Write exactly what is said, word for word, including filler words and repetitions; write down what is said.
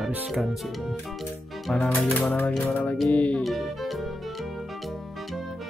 Riskan sih ini. Mana lagi, mana lagi, mana lagi.